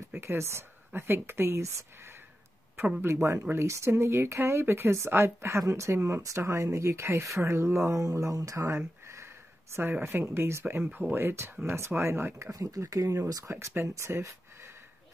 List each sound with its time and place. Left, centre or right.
0.2 s speech: right
12.4 s speech: right